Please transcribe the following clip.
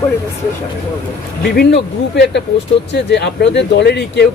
করে বিশ্লেষণ করব। বিভিন্ন গ্রুপে একটা পোস্ট হচ্ছে যে আপনাদের দলেরই কেউ।